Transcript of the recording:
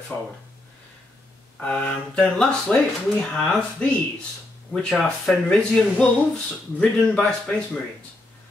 Forward. Then lastly we have these, which are Fenrisian wolves ridden by Space Marines.